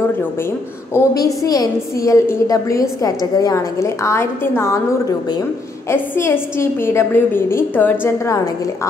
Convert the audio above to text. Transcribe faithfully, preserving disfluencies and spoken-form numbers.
രൂപയും O B C N C L E W S category ആണെങ്കിൽ ആയിരത്തി നാനൂറ് രൂപയും S C S T P W B D third gender ആണെങ്കിൽ.